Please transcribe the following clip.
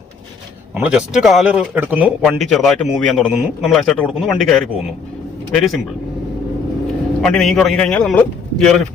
നമ്മൾ ജസ്റ്റ് കാല് എടുക്കുന്നു, വണ്ടി ചെറുതായിട്ട് മൂവ് ചെയ്യാൻ തുടങ്ങുന്നു, നമ്മൾ ആക്സിലേറ്റർ കൊടുക്കുന്നു, വണ്ടി കയറി പോകുന്നു. Very simple. വണ്ടി നീങ്ങി തുടങ്ങി കഴിഞ്ഞാൽ നമ്മൾ ഗിയർ ഷിഫ്റ്റ്.